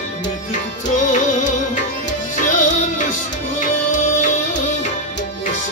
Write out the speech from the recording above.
مےٚ دیُت تھوٚو۔